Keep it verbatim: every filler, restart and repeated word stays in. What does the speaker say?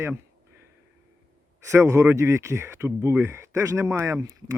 Сел, городів, які тут були, теж немає.